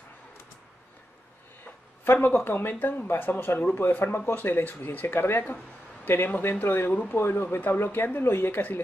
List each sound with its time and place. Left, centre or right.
2.2 s speech: left